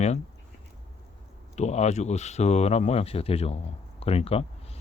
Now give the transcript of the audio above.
또 아주 어수선한 모양새가 되죠. 그러니까.